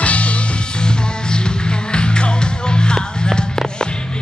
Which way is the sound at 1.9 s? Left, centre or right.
Left.